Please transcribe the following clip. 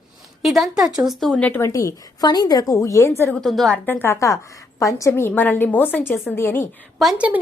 ఇదంతా చూస్తూ ఉన్నటువంటి ఫణీంద్రకు ఏం జరుగుతుందో అర్థం కాక పంచమి మనల్ని మోసం చేసింది అని పంచమిని.